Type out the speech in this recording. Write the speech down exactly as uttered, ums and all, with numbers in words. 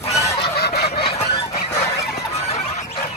(no speech)